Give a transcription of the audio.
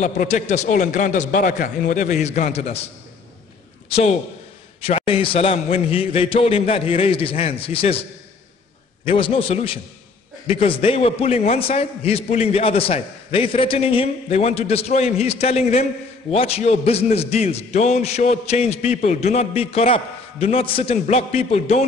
Allah protect us all and grant us barakah in whatever He's granted us. So, Shu'aib alayhi salam, when they told him that, he raised his hands. He says, there was no solution. Because they were pulling one side, he's pulling the other side. They threatening him, they want to destroy him. He's telling them, watch your business deals. Don't shortchange people. Do not be corrupt. Do not sit and block people. Don't